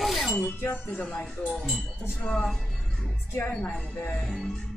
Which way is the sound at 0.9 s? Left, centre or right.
Left.